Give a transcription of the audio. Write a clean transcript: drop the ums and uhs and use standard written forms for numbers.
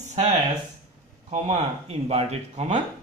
Says, comma, inverted comma.